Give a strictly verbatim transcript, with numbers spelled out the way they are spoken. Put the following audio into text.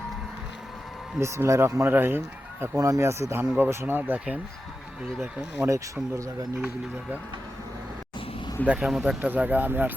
বিসমিল্লাহির রহমানির রহিম। এখন আমি আছি ধান গবেষণা। দেখেন, এই যে দেখেন, অনেক সুন্দর জায়গা, নিরিবিলি জায়গা, দেখার মতো একটা জায়গা। আমি আসছি।